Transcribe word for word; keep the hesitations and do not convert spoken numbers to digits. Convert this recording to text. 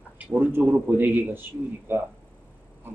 오른쪽으로 보내기가 쉬우니까.